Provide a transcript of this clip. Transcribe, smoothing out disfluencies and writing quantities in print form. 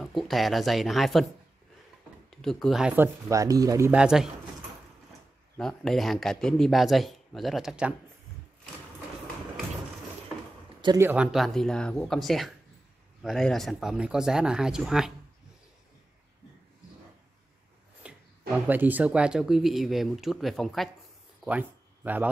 Cụ thể là dày là 2 phân. Chúng tôi cưa 2 phân và đi là đi 3 giây. Đó, đây là hàng cải tiến đi 3 giây và rất là chắc chắn. Chất liệu hoàn toàn thì là gỗ căm xe. Và đây là sản phẩm này có giá là 2,2 triệu. Vâng, vậy thì sơ qua cho quý vị về một chút về phòng khách của anh và báo.